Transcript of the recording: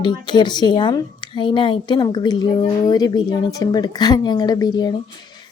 Care ചെയ്യാം. അതിനായിട്ട് നമുക്ക് വലിയൊരു ബിരിയാണി ചെമ്പ് എടുക്കാം. ഞങ്ങളുടെ ബിരിയാണി.